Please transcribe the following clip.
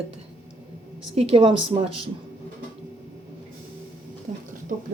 Скільки вам смачно. Так, картопля.